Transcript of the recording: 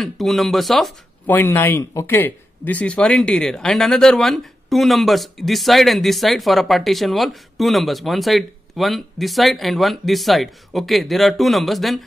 Two numbers of 0.9. Okay, this is for interior. And another one, two numbers this side and this side for a partition wall, two numbers, one side, one this side and one this side. Okay, there are two numbers. Then